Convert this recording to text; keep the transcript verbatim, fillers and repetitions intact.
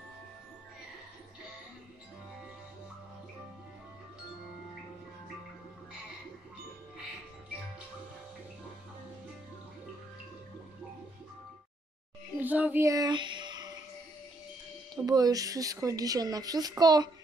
Widzowie, to było już wszystko dzisiaj na wszystko.